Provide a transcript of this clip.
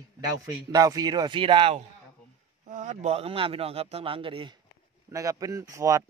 ดาวน์ฟรี ดาวน์ฟรีด้วย ฟรีดาวน์ ครับผม เบาะงามๆ พี่น้องครับ ทางหลังก็ดีนะครับ เป็นฟอร์ด